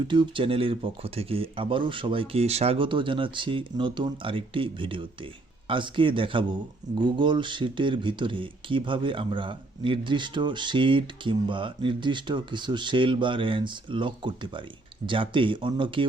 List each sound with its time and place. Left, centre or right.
0.1 s speech: centre